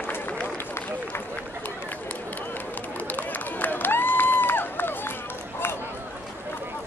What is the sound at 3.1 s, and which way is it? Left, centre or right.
Run, left.